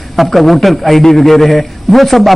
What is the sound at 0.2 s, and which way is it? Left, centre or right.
A man's voice, centre.